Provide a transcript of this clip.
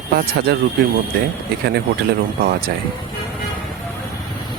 5000 রুপির মধ্যে এখানে হোটেলের রুম পাওয়া যায়।